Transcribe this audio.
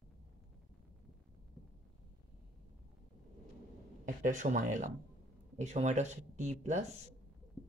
একটা সময় নিলাম, এই সময়টা হচ্ছে টি প্লাস।